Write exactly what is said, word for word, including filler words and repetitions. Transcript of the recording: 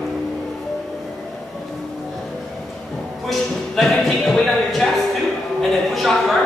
Push, let him take the weight on your chest too, and then push off your arm.